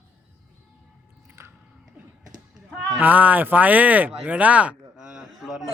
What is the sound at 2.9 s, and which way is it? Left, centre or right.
Speech, right.